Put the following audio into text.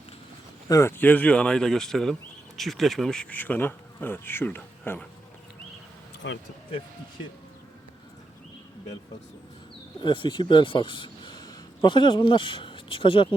Evet, geziyor, anayı da gösterelim. Çiftleşmemiş küçük ana. Evet, şurada hemen. Artık F2 Belfax. F2 Belfax. Bakacağız bunlar çıkacak mı?